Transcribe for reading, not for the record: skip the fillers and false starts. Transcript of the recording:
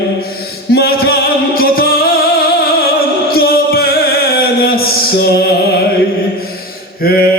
ma tanto, tanto bene assai. E